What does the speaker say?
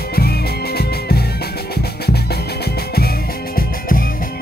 (no speech)